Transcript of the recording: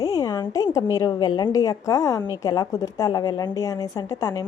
అంటే ఇంకా మీరు వెళ్ళండి అక్క, మీకు ఎలా కుదిరితే అలా వెళ్ళండి అనేసి అంటే తనేమో.